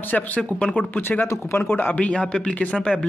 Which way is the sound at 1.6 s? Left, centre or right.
Left.